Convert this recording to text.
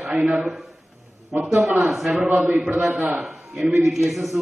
అయినారు. మొత్తం మన సైబరాబాద్లో ఇప్పటిదాకా 8 కేసెస్.